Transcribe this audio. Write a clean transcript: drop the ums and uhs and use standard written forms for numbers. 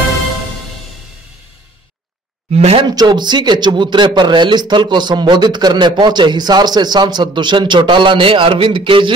महम चौबसी के चबूतरे पर रैली स्थल को संबोधित करने पहुंचे हिसार से सांसद दुष्यंत चौटाला ने अरविंद।